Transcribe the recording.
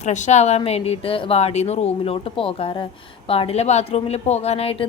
Fresh ആവാൻ വേണ്ടിയിട്ട് വാർഡിൽ നിന്ന് റൂമിലോട്ട് പോകാറ്. വാർഡിലെ ബാത്റൂമിൽ പോകാനായിട്ട്.